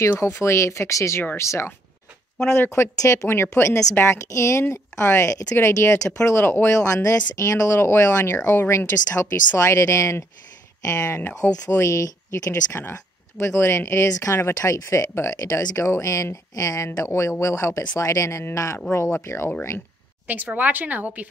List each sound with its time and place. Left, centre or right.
0.2 s speech: left
3.0 s speech: left
4.3 s speech: left
6.9 s speech: left
11.1 s speech: left
11.8 s speech: left
18.9 s speech: left
20.2 s speech: right